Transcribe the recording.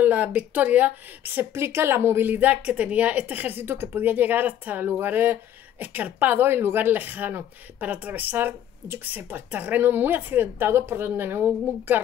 Las victorias se explica la movilidad que tenía este ejército, que podía llegar hasta lugares escarpados y lugares lejanos para atravesar, yo qué sé, pues terrenos muy accidentados por donde ningún carro.